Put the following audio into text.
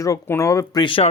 কোনোভাবে প্রেশার।